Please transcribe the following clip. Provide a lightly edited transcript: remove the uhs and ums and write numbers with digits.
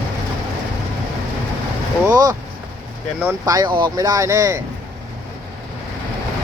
โอ้ เดี๋ยวนนท์ไปออกไม่ได้แน่